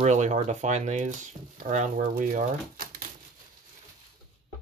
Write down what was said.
Really hard to find these around where we are.